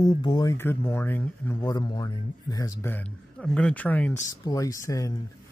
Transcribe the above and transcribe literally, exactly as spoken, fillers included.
Oh boy, good morning, and what a morning it has been. I'm gonna try and splice in.